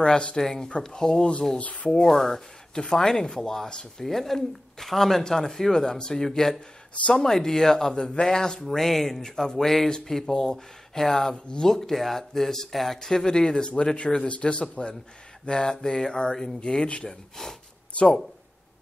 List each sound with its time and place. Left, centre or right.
0.0 s speech: left
0.4 s speech: centre
0.7 s speech: left
1.6 s speech: left
2.0 s speech: centre; by 18.2 s left